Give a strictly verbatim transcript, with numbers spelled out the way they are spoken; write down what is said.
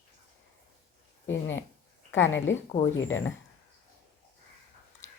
പിന്നെ കനൽ കോരിയിടണം.